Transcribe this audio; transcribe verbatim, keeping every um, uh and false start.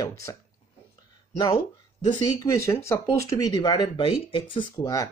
Outside. Now this equation supposed to be divided by x square.